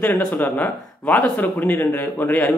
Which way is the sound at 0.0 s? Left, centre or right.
Left.